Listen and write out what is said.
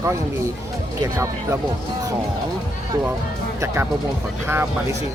ก็ยังมีเกี่ยวกับระบบของตัวจัดการประมวลผลภาพมาริซี